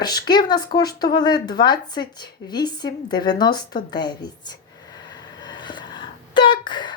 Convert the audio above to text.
Вершки в нас коштували 28,99. Так.